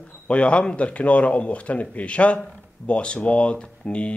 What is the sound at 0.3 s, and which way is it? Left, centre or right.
A man's voice, left.